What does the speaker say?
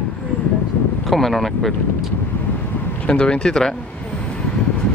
Come non è quello? 123.